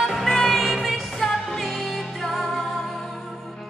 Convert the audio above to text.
Baby, shut me down.